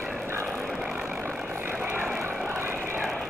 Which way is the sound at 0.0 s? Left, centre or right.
Right.